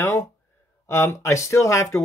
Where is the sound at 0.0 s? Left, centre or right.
Left.